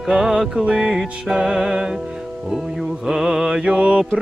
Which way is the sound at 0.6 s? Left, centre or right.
Right.